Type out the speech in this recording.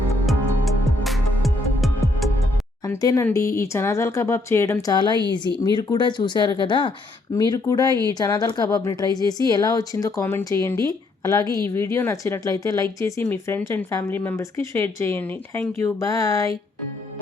అంతేనండి, ఈ చనాదాల్ కబాబ్ చేయడం చాలా ఈజీ. మీరు కూడా చూశారు కదా, మీరు కూడా ఈ చనాదాల్ కబాబ్ని ట్రై చేసి ఎలా వచ్చిందో కామెంట్ చేయండి. అలాగే ఈ వీడియో నచ్చినట్లయితే లైక్ చేసి మీ friends and family మెంబర్స్కి షేర్ చేయండి. Thank you, bye.